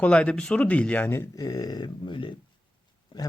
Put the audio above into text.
Kolay da bir soru değil yani. Böyle.